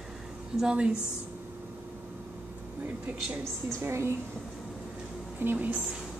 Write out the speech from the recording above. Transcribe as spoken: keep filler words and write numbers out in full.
There's all these weird pictures. He's very, anyways.